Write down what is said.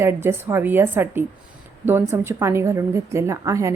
Adjust व्हावी यासाठी 2 चमचे पाणी घालून घेतलेलं आहे. आणि